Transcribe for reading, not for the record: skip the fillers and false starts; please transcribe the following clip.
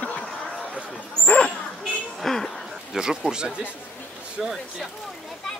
Держу в курсе. Все, окей.